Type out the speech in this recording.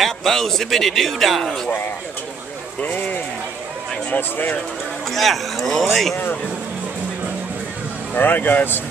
Appo zippity doo dah. Boom. Almost there. Golly. All right, guys.